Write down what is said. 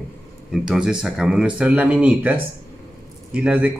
Entonces sacamos nuestras laminitas y las decoramos.